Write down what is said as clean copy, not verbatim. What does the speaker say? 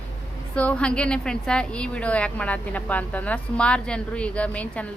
So ಹಾಗೇನೆ friends, ಈ video ಯಾಕೆ ಮಾಡತ್ತೀನಪ್ಪ ಅಂತಂದ್ರೆ, ಸುಮಾರು ಜನರು ಈಗ ಮೇನ್ ಚಾನಲ್.